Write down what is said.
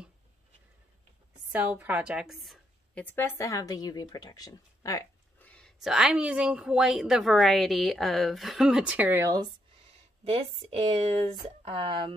cell projects, it's best to have the UV protection. All right, so I'm using quite the variety of materials. This is